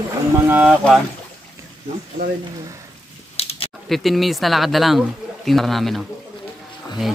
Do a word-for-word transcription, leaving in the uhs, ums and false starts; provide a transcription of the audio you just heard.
Ang mga kwan. fifteen minutes na lakad na lang. Tingnan namin, oh. Okay.